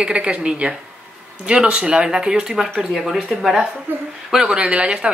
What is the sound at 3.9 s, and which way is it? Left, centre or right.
Speech, right.